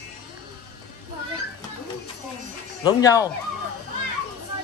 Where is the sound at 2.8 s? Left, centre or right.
Centre.